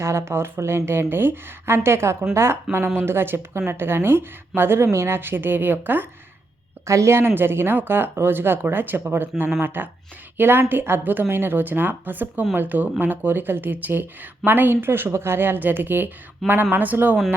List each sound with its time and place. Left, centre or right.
0.0 s speech: right
6.8 s speech: right
16.4 s speech: centre
16.7 s speech: right